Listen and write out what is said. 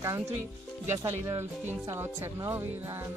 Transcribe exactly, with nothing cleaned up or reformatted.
Country, just a little things about Chernobyl and.